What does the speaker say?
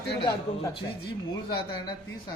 तुमची जी मूळ जात आहे ना ती.